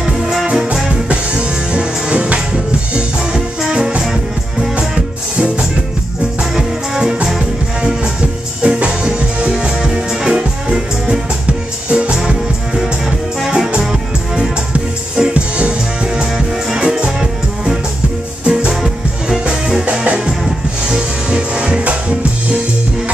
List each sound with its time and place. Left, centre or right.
0.0 s music: centre
1.0 s music: centre
4.0 s music: centre
4.7 s music: centre
8.6 s music: centre
13.6 s music: centre
18.4 s music: right
18.7 s music: centre
19.8 s music: centre